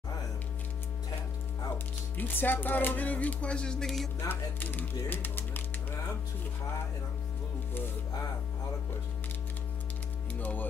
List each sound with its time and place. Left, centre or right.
2.1 s music: left; by 3.8 s centre
3.8 s music: centre
4.3 s speech: left
10.4 s music: left